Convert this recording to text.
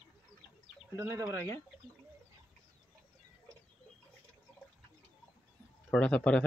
Filter ନାଇଁ ଦେବାର ଆଜ୍ଞା। थोड़ा सा परेशान।